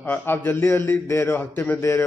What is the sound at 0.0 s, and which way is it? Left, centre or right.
A man's voice, left.